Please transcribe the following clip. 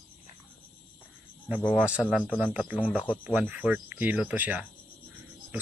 Nabawasan lang to ng tatlong dakot, 1/4 kilo to siya.